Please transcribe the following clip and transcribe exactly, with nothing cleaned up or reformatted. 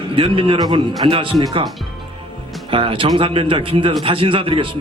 면민 여러분 안녕하십니까? 정산면장 김대수 다시 인사드리겠습니다.